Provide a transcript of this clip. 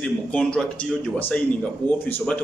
Mu contract yo gye wasayininga ku office oba.